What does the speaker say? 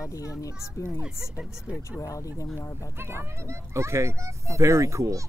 And the experience of spirituality than we are about the doctrine. Okay, very cool.